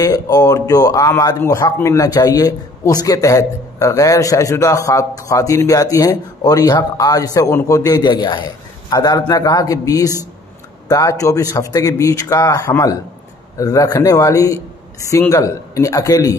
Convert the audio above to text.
और जो आम आदमी को हक मिलना चाहिए उसके तहत गैर शादीशुदा ख़वातीन भी आती हैं और ये हक आज से उनको दे दिया गया है। अदालत ने कहा कि 20 ता 24 हफ्ते के बीच का हमल रखने वाली सिंगल यानी अकेली।